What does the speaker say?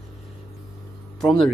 From the